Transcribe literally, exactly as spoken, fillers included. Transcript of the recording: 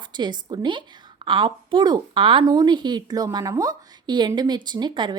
చేసుకుని అప్పుడు ఆ నూనె హీట్లో మనము ఈ ఎండుమిర్చిని కరివే.